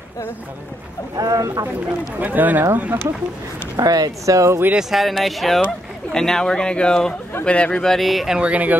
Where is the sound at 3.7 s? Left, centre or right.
Right.